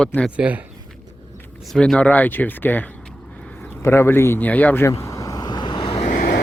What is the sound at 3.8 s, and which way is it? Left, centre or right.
Speech, left.